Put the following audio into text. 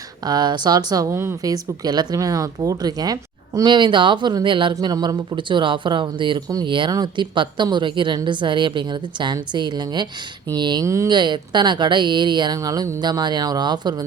ஷார்ட்ஸாகவும் Facebook எல்லாத்துலேயுமே நான் போட்டிருக்கேன். உண்மையாகவே இந்த ஆஃபர் வந்து எல்லாருக்குமே ரொம்ப ரொம்ப பிடிச்ச ஒரு ஆஃபராக வந்து இருக்கும். 219 ரூபாய்க்கு ரெண்டு சாரீ அப்படிங்கிறது சான்ஸே இல்லைங்க. நீங்கள் எங்கே எத்தனை கடை ஏறி இறங்கினாலும் இந்த மாதிரியான ஒரு ஆஃபர் வந்து.